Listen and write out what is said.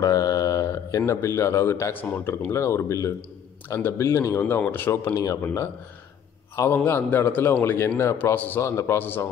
என்ன பில்லு, அதாவது tax amount இருக்கும்ல ஒரு பில்லு, அந்த பில்லை நீங்கள் வந்து அவங்கள்ட்ட ஷோ பண்ணீங்க அப்படின்னா அவங்க அந்த இடத்துல உங்களுக்கு என்ன ப்ராசஸோ அந்த ப்ராசஸ் அவங்க.